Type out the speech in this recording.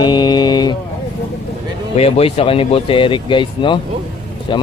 Kuya Boy saka ni Boss Eric guys, no?